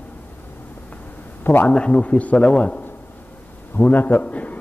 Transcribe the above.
طبعا نحن في الصلوات هناك.